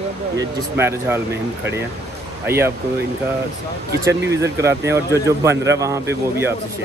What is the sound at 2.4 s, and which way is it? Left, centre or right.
Speech, centre.